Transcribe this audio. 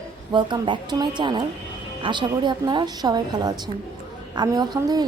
Welcome back to my channel. আশা করি আপনারা সবাই ভালো আছেন। আমি আলহামদুলিল্লাহ।